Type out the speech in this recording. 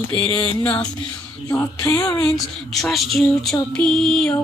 Enough. Your parents trust you to be.